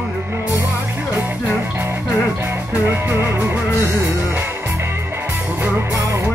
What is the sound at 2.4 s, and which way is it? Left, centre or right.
Music, right.